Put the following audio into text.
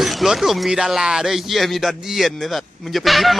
รถผมมีดาราด้วยเฮียมีดอนเยียนไอ้สัตว์มึงจะไปยิบ